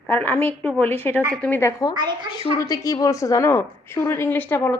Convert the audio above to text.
কারণ আমি একটু বলি, সেটা হচ্ছে তুমি দেখো আর এখানে শুরুতে কি বলছো জানো? শুরুর ইংলিশটা বলো।